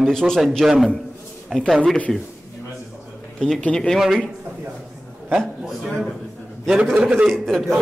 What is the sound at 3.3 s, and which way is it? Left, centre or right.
Speech, centre.